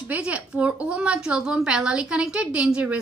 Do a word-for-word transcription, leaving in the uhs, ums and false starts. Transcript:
যে four ohm আর twelve ohm parallelly connected, দেন যে।